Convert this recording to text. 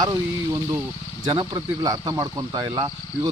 ಯಾರು ಈ ಒಂದು ಜನಪ್ರತಿನಿಧಿಗಳು ಅರ್ಥ ಮಾಡ್ಕೊತಾ ಇಲ್ಲ. ಇವತ್ತು.